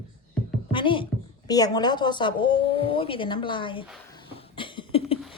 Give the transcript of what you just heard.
มานี่ เปียกหมดแล้วโทรศัพท์ โอ้ยมีแต่น้ำลาย